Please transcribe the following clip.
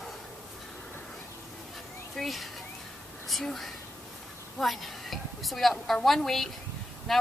3, 2, 1. So we got our one weight. Now